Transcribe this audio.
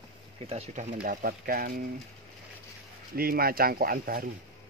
Kita sudah mendapatkan 5 cangkokan baru.